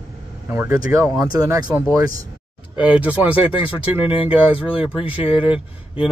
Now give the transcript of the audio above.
And we're good to go. On to the next one, boys. Hey, just want to say thanks for tuning in, guys. Really appreciate it.